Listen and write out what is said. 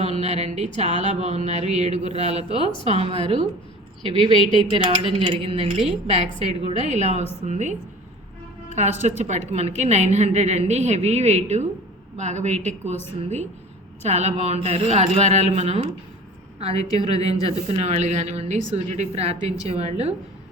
ఉన్నారండి, చాలా బాగున్నారు. ఏడు గుర్రాలతో స్వామివారు. హెవీ వెయిట్ అయితే రావడం జరిగిందండి. బ్యాక్ సైడ్ కూడా ఇలా వస్తుంది. కాస్ట్ వచ్చేపాటికి మనకి 900 అండి. హెవీ వెయిట్, బాగా వెయిట్ ఎక్కువ వస్తుంది. చాలా బాగుంటారు. ఆదివారాలు మనం ఆదిత్య హృదయం చదువుకునే వాళ్ళు కానివ్వండి, సూర్యుడికి ప్రార్థించే వాళ్ళు.